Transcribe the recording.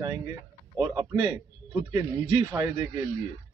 चाहेंगे और अपने खुद के निजी फायदे के लिए।